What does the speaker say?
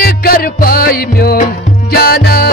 کر پاے میون جانا۔